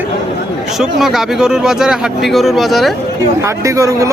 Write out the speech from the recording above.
শুকনো গাভী গরুর বাজারে, হাড্ডি গরুর বাজারে। হাড্ডি গরুগুলো।